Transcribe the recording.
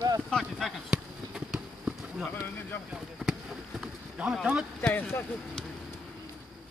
Sakin sakin. Devam et, devam et. Sakin.